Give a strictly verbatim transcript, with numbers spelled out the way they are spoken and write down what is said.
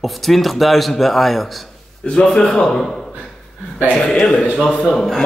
Of twintigduizend bij Ajax? Is wel veel geld, hoor. Nee, zeg je eerlijk, is wel veel.